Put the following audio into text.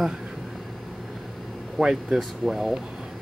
Quite this well.